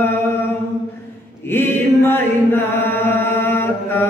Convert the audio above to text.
Imaynata.